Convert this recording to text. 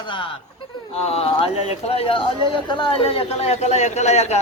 Aya yakala ya, aya yakala, aya yakala, yakala, yakala, yakala.